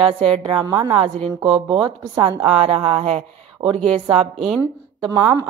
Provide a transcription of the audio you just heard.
से ड्रामा नाज़रीन को बहुत पसंद आ रहा है और ये सब इन तमाम।